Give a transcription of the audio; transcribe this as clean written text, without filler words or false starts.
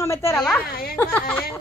A meter abajo. Allá en.